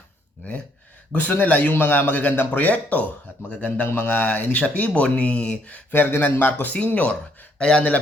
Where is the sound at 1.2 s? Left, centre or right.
Left.